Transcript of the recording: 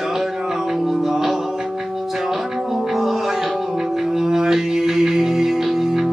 डराउँदा जानुभयो।